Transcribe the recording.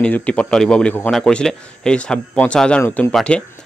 নিযুক্তি পত্ৰ দিব বুলি ঘোষণা কৰিছিলে, সেই 50,000 নতুন প্ৰাৰ্থীয়ে।